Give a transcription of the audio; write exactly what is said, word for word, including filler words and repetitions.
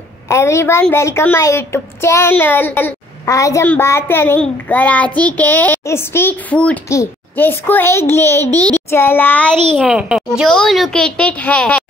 Everyone, welcome my YouTube channel. आज हम बात करेंगे कराची के स्ट्रीट फूड की, जिसको एक लेडी चला रही है, जो लोकेटेड है।